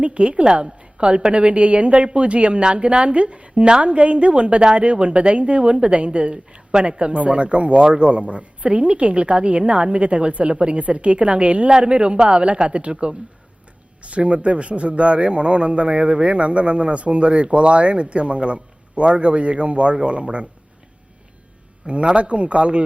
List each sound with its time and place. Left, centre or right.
0.0 s a woman's voice: right
0.8 s a sound: right
1.3 s a woman's voice: right
10.5 s a woman's voice: right
10.8 s a man's voice: right
22.1 s a man's voice: right